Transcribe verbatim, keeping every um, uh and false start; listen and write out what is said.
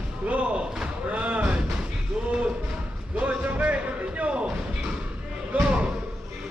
Go. Nine. Good. Go, it's okay. Continue. Go.